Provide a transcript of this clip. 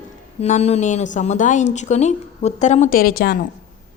నన్ను నేను సముదాయించుకుని ఉత్తరము తెరిచాను.